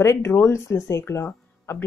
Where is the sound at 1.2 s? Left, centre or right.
Left.